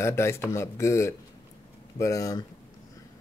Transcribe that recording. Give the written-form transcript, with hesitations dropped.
I diced them up good. But